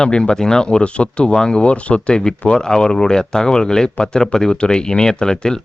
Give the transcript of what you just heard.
அப்படின்னு பார்த்தீங்கன்னா, ஒரு சொத்து வாங்குவோர், சொத்தை விற்போர் அவர்களுடைய தகவல்களை பத்திரப்பதிவுத்துறை இணையதளத்தில்